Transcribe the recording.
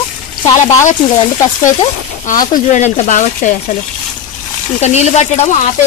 చాలా బాగా వచ్చింది కదండి పసుపు అయితే. ఆకులు చూడండి ఎంత బాగా వచ్చాయి అసలు. ఇంకా నీళ్ళు పట్టడం ఆపే.